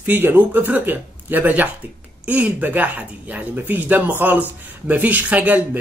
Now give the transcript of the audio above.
في جنوب افريقيا. يا بجاحتك، إيه البجاحة دي؟ يعني مفيش دم خالص، مفيش خجل.